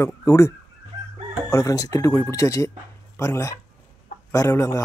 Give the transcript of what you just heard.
விடு. Hello friends, திருட்டு கோழி பிடிச்சாச்சு பாருங்களேன். வேறு எவ்வளோ அங்கே.